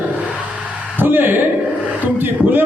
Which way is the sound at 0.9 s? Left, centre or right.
Right.